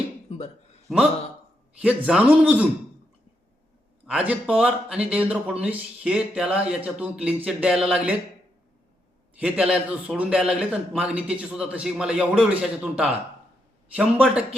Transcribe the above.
बरं. मग हे जाणून बुजून अजित पवार आणि देवेंद्र फडणवीस हे त्याला याच्यातून क्लीन चिट द्यायला लागलेत, हे त्याला याच्यातून सोडून द्यायला लागलेत आणि मागणी त्याची सुद्धा तशी मला एवढ्या वेळेस याच्यातून टाळा 100%.